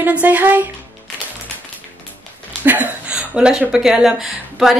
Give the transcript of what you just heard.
And say hi. Wala siya pakialam. But